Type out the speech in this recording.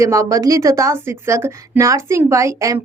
જેમાં બદલી થતા શિક્ષક નરસિંહભાઈ એમ.